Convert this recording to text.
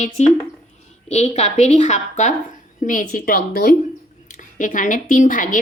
নিয়েছি এই কাপেরই half cup নিয়েছি টক দই। এখানে 3 ভাগের।